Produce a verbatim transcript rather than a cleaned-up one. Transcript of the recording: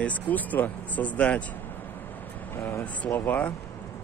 Искусство создать э, слова.